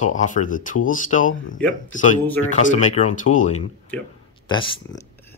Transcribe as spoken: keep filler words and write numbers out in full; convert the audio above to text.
Offer the tools still? Yep. The tools are so you custom included. Make your own tooling. Yep. That's.